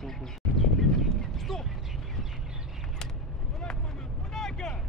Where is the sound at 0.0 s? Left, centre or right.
Centre.